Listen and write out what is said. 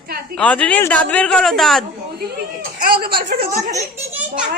অদ্রিনীল, দাঁত বের করো, দাঁত। ওকে বার করে।